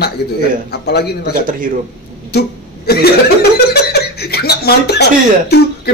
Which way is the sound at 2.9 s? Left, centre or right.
Left.